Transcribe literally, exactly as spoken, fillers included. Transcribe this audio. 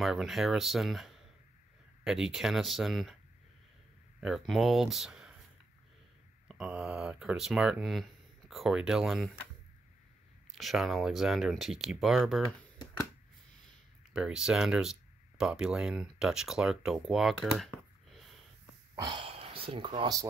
Marvin Harrison, Eddie Kennison, Eric Moulds, uh, Curtis Martin, Corey Dillon, Shaun Alexander and Tiki Barber, Barry Sanders, Bobby Lane, Dutch Clark, Doak Walker. Oh, sitting cross.